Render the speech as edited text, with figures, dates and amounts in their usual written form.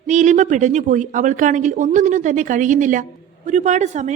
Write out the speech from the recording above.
നീലിമ പിടഞ്ഞുപോയി. അവൾക്കാണെങ്കിൽ ഒന്നിനും തന്നെ കഴിയുന്നില്ല. ഒരുപാട് സമയം.